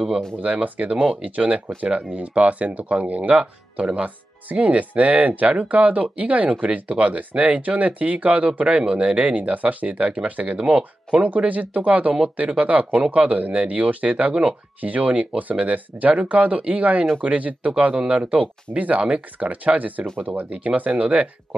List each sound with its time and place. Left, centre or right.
0.4 s speech: right
5.5 s speech: right
9.4 s speech: right
10.6 s speech: right
11.2 s speech: right
20.2 s speech: right
20.5 s speech: right